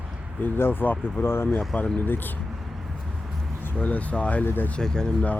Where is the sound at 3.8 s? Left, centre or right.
Left.